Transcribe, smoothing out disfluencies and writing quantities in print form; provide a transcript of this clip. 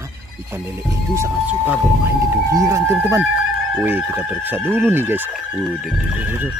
Ikan lele itu sangat suka bermain di pinggiran teman-teman. Wih, kita periksa dulu nih guys. Wih,